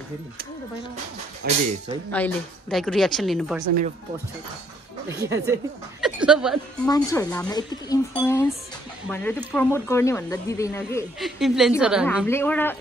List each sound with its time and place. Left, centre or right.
1.4 s speech: right
2.0 s a woman's voice: centre
5.5 s speech: centre
6.9 s a woman's voice: centre